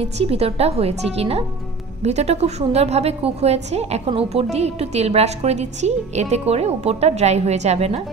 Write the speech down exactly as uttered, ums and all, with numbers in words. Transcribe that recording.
নিচ্ছি ভিতরটা হয়েছে কিনা। ভিতরটা খুব সুন্দরভাবে কুক হয়েছে। এখন উপর দিয়ে একটু তেল ব্রাশ করে দিচ্ছি, এতে করে উপরটা ড্রাই হয়ে যাবে না।